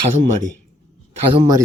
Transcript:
5마리. 5마리.